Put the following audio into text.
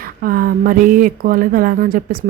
మరీ ఎక్కువ లేదు అలాగని చెప్పేసి.